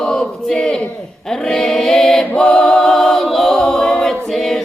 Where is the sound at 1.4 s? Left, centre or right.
Centre.